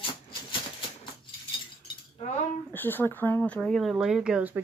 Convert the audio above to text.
It's just like playing with regular Legos, but